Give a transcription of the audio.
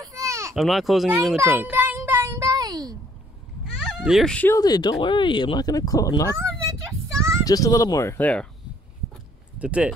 I'm not closing you in the trunk. Bang, bang, bang, bang. You're shielded. Don't worry. I'm not going to close. I'm not. Close it yourself. Just a little more. There. That's it.